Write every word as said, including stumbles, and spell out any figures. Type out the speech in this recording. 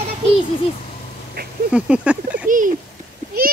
ইস ইস ইস।